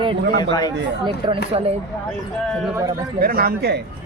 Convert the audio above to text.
Electronics वाले आहेत, सगळे पोरं बसले. मेरा नाम क्या है?